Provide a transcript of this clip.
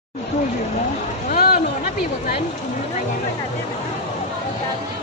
No, na pi ko zai nu chu mu zai.